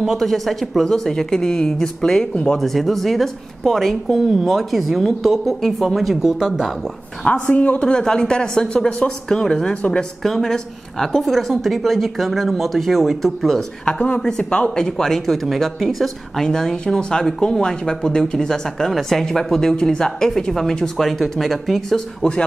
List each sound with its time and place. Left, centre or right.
0.0 s speech: centre
2.6 s a woman's voice: centre
7.2 s a woman's voice: left
7.8 s speech: centre
9.8 s a woman's voice: left
10.2 s a woman's voice: centre
13.8 s a woman's voice: left; by 16.4 s centre
16.4 s speech: centre